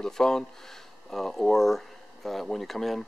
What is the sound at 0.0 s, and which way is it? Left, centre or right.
Speech, centre.